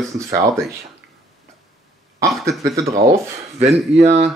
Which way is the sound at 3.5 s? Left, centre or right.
Right.